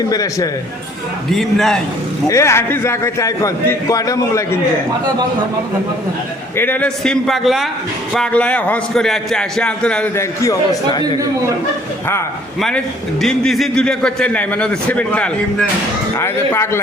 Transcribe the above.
কিনবে এসে? ডিম নাই। এ আমি যা কই তাই কন, কয়টা মোগলা কিনছেন? এটা হলো সিম পাগলা, পাগলায় হজ করে যাচ্ছে, আসে আনতে দেখ কি অবস্থা। হ্যাঁ, মানে ডিম দিছি দুটো করছে নাই, মানে ওদের সেভেন টাল। ডিম নাই। আর পাগলা।